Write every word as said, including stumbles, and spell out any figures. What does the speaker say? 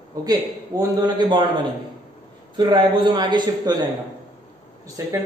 Okay, वो उन दोनों के बॉन्ड बनेंगे। फिर राइबोसोम आगे शिफ्ट हो जाएगा। फिर सेकंड।